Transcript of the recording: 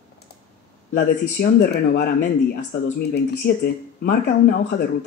La decisión de renovar a Mendy hasta 2027 marca una hoja de ruta.